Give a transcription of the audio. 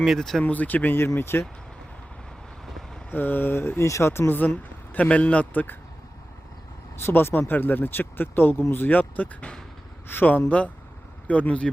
27 Temmuz 2022 İnşaatımızın temelini attık. Su basman perdelerini çıktık. Dolgumuzu yaptık. Şu anda gördüğünüz gibi.